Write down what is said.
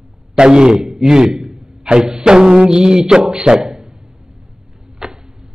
第二，喻係豐衣足食。